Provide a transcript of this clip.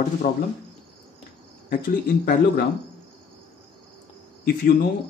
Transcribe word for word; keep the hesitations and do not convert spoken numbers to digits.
What is the problem? Actually, in parallelogram, if you know